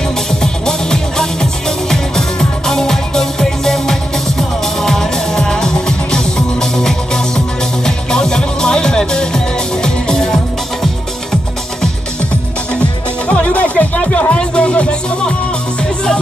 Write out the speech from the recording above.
Come on, Kevin, smile, man. Come on, you guys can clap your hands also. Come on. This is a